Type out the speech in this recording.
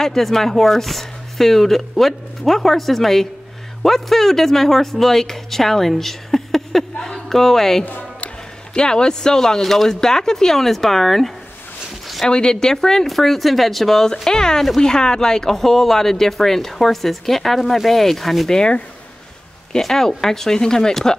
What does my horse food, what horse does my, what food does my horse like challenge? Go away. Yeah, it was so long ago. It was back at Fiona's barn. And we did different fruits and vegetables, and we had like a whole lot of different horses. Get out of my bag, honey bear. Get out. Actually, I think I might put